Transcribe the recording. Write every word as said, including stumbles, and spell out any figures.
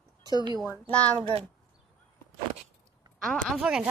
Two v one. Nah, I'm good. I'm, I'm fucking tired.